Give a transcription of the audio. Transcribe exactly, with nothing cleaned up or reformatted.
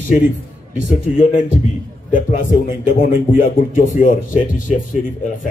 Chérif di sëtu yonent bi, déplacé wu nañ, demoon nañ bu yàggul Diofior seeti Cheikh Chérif El.